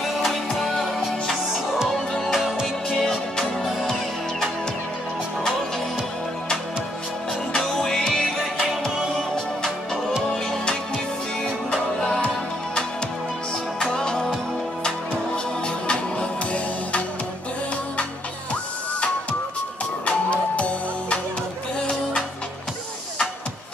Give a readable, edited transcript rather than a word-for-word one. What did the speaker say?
We touch is something that we can't deny. Oh yeah. And the way that you move, oh, you make me feel alive. So come on and ring my bell, ring my bell, ring my bell, ring my bell.